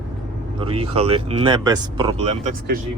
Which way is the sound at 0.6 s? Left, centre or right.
Centre.